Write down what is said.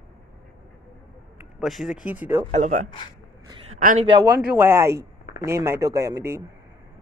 But she's a cutie though. I love her. And if you're wondering why I named my dog Ayomide,